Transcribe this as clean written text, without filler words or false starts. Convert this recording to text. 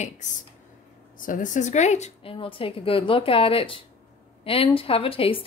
Makes. So this is great, and we'll take a good look at it and have a taste.